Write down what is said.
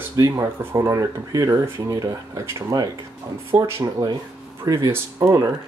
USB microphone on your computer if you need an extra mic. Unfortunately, the previous owner